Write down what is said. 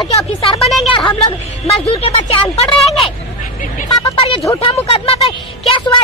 के ऑफिसर बनेंगे और हम लोग मजदूर के बच्चे अनपढ़ रहेंगे। पापा पर ये झूठा मुकदमा पे केस हुआ।